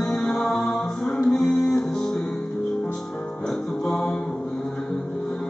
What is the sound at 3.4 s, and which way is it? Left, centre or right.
Music, centre.